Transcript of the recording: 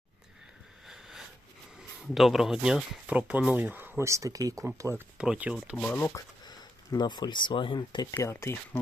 Доброго дня! Пропоную ось такий комплект противотуманок на Volkswagen T5.